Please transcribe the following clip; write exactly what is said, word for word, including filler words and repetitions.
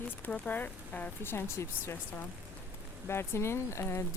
Is proper uh, fish and chips restaurant. Bertin'in e,